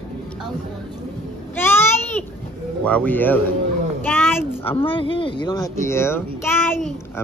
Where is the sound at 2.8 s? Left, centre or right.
Centre.